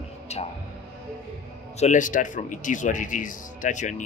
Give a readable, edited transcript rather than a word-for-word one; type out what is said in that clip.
Town. So let's start from It Is What It Is. Touch your knee.